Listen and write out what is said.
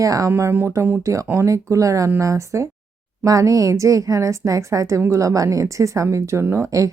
আমার মোটামুটি অনেকগুলা রান্না আছে। মানে এই যে এখানে স্ন্যাক্স আইটেমগুলো বানিয়েছি স্বামীর জন্য।